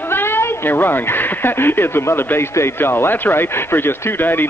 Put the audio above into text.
You're wrong. It's a Mother Bay State doll. That's right. For just $2.99.